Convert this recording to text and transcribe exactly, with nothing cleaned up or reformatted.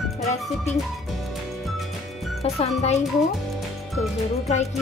Recipe पसंद आई हो तो ज़रूर ट्राई कीजिए।